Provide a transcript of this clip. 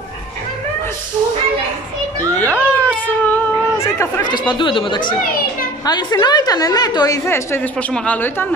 Γεια σας! Καθρέφτες παντού εντωμεταξύ. Αληθινό ήτανε, ναι, το είδες πόσο μεγάλο ήταν.